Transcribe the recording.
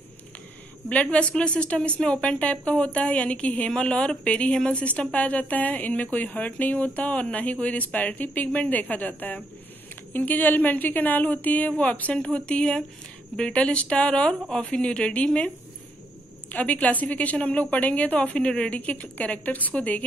Blood vascular system इसमें open type का होता है, यानी कि हेमल और पेरीहेमल सिस्टम पाया जाता है। इनमें कोई हार्ट नहीं होता और ना ही कोई रिस्पिरेटरी पिगमेंट देखा जाता है। इनकी जो एलिमेंट्री कैनाल होती है वो एब्सेंट होती है ब्रिटल स्टार और ऑफिन्यूरेडी में। अभी क्लासिफिकेशन हम लोग पढ़ेंगे तो ऑफिन्यूरेडी के कैरेक्टर्स को देखेंगे।